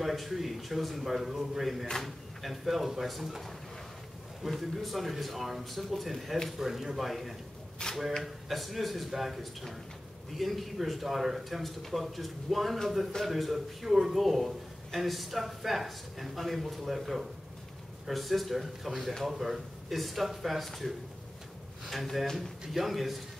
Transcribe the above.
Tree chosen by the little gray man and felled by Simpleton. With the goose under his arm, Simpleton heads for a nearby inn, where, as soon as his back is turned, the innkeeper's daughter attempts to pluck just one of the feathers of pure gold and is stuck fast and unable to let go. Her sister, coming to help her, is stuck fast too. And then the youngest,